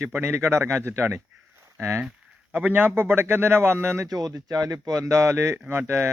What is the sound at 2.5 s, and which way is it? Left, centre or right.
A man's voice, right.